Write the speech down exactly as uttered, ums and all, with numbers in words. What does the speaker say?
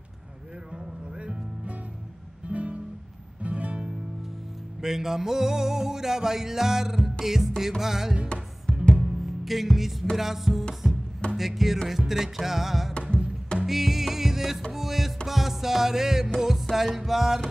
A ver, vamos a ver. Venga, amor, a bailar este vals, que en mis brazos te quiero estrechar y después pasaremos al bar.